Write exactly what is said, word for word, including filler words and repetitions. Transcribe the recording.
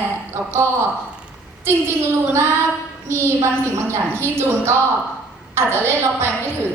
แล้วก็ จริงๆลูน่ามีบางสิ่งบางอย่างที่จูนก็ อาจจะเล่นเราไปไม่ถึง